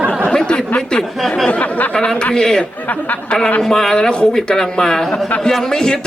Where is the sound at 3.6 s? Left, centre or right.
Centre.